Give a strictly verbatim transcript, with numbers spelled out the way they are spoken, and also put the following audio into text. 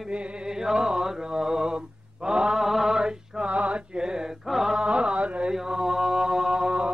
Bilmiyorum, başka çıkar yok.